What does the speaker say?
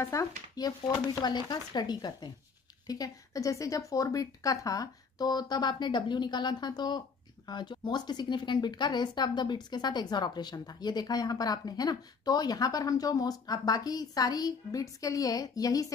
सा ये 4 बिट वाले का स्टडी करते हैं, ठीक है। तो जैसे जब 4 बिट का था तो तब आपने W निकाला था, तो जो most significant bit का rest of the bits के साथ एक्सॉर ऑपरेशन था, ये देखा यहाँ पर आपने, है ना। तो यहाँ पर हम जो मोस्ट बाकी सारी बिट्स के लिए यही।